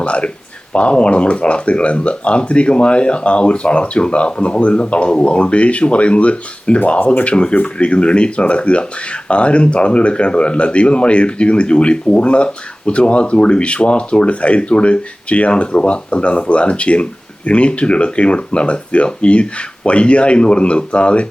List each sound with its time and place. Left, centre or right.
0.0 s a sound: left
0.7 s speech: left
7.0 s speech: left
7.3 s speech: left